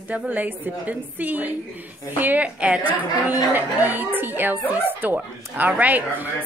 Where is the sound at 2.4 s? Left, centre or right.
Right.